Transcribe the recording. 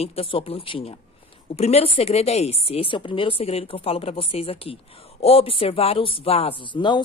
Da sua plantinha. O primeiro segredo é esse. Esse é o primeiro segredo que eu falo pra vocês aqui. Observar os vasos. Não